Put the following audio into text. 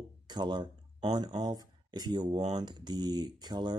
Color on off. If you want the color.